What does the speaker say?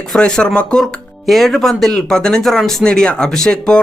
Fraser മക്ഗുർക്ക്, 7 പന്തിൽ 15 runs നേടിയ അഭിഷേക്.